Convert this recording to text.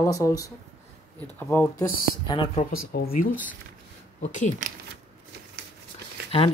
Us also about this anatropous ovules. Okay, and